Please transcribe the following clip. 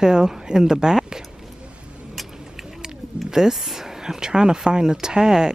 In the back. This, I'm trying to find the tag.